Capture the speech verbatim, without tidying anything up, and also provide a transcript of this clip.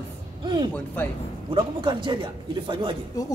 Mm. Point five. Unakumbuka Algeria ilifanywaje?